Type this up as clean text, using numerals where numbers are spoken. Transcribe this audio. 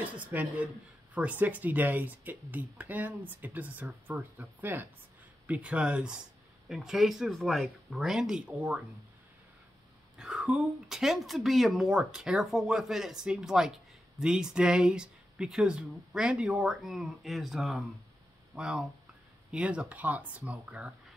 Suspended for 60 days. It depends if this is her first offense, because in cases like Randy Orton, who tends to be a more careful with it, it seems like these days, because Randy Orton is, well, he is a pot smoker.